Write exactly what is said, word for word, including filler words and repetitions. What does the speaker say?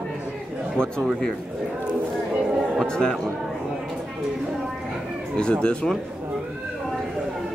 What's over here? What's that one? Is it this one?